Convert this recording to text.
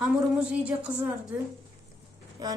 Hamurumuz iyice kızardı. Yani.